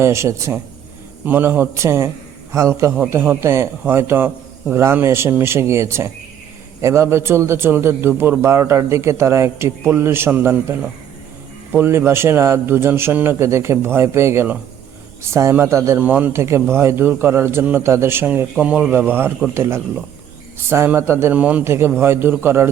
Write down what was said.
এসেছে। মনে হচ্ছে হালকা হতে হতে হয়তো গ্রামে এসে মিশে গিয়েছে। এভাবে চলতে চলতে দুপুর 12টার দিকে তারা একটি পল্লীর সন্ধান পেল। পল্লীবাসীরা দুজন সৈন্যকে দেখে ভয় পেয়ে গেল। সাইমা তাদের মন থেকে ভয় দূর করার জন্য তাদের সঙ্গে কোমল ব্যবহার করতে লাগলো। সাইমা তাদের মন থেকে ভয় দূর করার।